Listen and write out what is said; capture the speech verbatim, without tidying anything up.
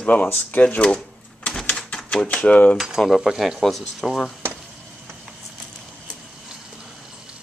About my schedule, which, uh, hold up, I can't close this door.